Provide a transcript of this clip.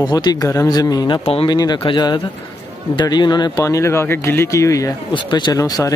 बहुत ही गर्म ज़मीन है, पाँव भी नहीं रखा जा रहा था। दड़ी उन्होंने पानी लगा के गीली की हुई है, उस पर चलो सारे।